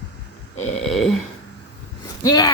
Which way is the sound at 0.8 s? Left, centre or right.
Centre.